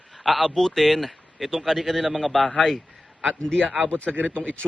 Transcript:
Aabutin itong kanilang mga bahay at hindi aabot sa ganitong itsura.